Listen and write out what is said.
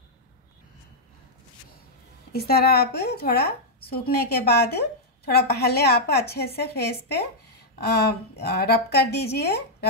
इस तरह आप थोड़ा सूखने के बाद थोड़ा पहले आप अच्छे से फेस पे रब कर दीजिए।